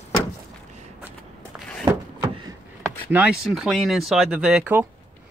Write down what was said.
Nice and clean inside the vehicle.